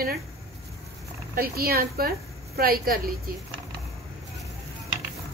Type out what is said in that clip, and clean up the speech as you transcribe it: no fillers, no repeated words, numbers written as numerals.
Minute हल्की आंच पर फ्राई कर लीजिए।